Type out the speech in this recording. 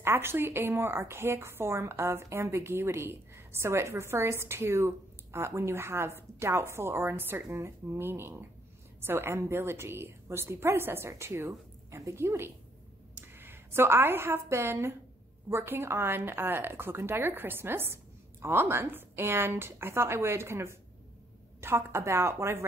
Actually a more archaic form of ambiguity. So it refers to when you have doubtful or uncertain meaning. So ambilogy was the predecessor to ambiguity. So I have been working on Cloak and Dagger Christmas all month, and I thought I would kind of talk about what I've read.